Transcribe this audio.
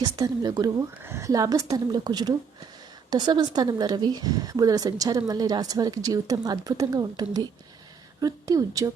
స్థానంలో గురువు, లాభస్థానంలో కుజుడు, దశమ స్థానంలో రవి, బుధుల సంచారం వల్ల ఈ రాశి వారికి జీవితం అద్భుతంగా ఉంటుంది. వృత్తి ఉద్యోగ.